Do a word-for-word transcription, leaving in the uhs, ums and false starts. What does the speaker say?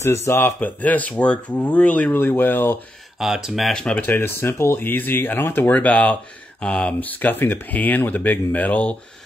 This off, but this worked really, really well uh, to mash my potatoes. Simple, easy. I don't have to worry about um, scuffing the pan with a big metal.